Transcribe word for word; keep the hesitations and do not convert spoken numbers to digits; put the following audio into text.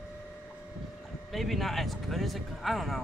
Maybe not as good as a, I don't know.